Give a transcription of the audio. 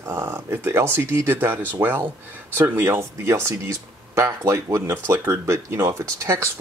If the LCD did that as well, certainly the LCD's backlight wouldn't have flickered, but you know, if it's text